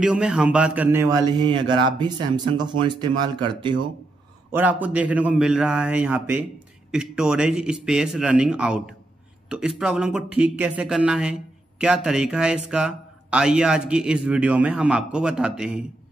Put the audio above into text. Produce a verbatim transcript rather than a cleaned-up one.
Video में हम बात करने वाले हैं, अगर आप भी सैमसंग का फ़ोन इस्तेमाल करते हो और आपको देखने को मिल रहा है यहाँ पे storage space running out, तो इस प्रॉब्लम को ठीक कैसे करना है, क्या तरीका है इसका, आइए आज की इस वीडियो में हम आपको बताते हैं।